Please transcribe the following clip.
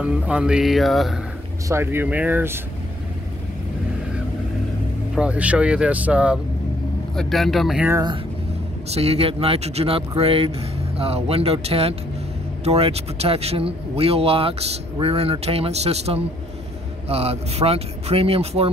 On the side view mirrors. Probably show you this addendum here. So you get nitrogen upgrade, window tint, door edge protection, wheel locks, rear entertainment system, front premium floor.